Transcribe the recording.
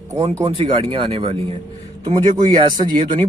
कौन कौन सी गाड़ियां आने वाली हैं। तो मुझे कोई ऐसा ये तो नहीं।